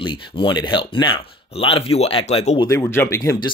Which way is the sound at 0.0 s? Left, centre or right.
Centre.